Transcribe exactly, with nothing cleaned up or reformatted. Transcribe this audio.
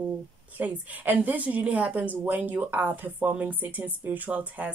Place. And this usually happens when you are performing certain spiritual tasks.